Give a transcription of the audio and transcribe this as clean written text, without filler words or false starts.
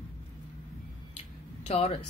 Taurus.